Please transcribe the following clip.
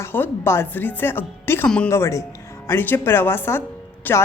आहोत बाजरीचे अगदी खमंग वडे आणि जे प्रवासात 4.